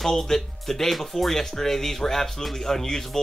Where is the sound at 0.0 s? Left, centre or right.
Centre.